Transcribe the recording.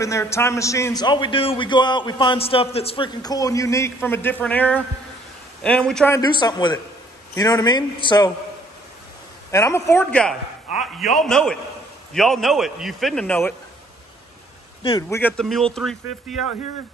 In their time machines. All we do, we go out, we find stuff that's freaking cool and unique from a different era, and we try and do something with it. You know what I mean? So, and I'm a Ford guy. Y'all know it. Y'all know it. You finna know it. Dude, we got the Mule 350 out here.